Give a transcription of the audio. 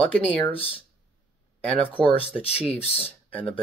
Buccaneers, and of course the Chiefs and the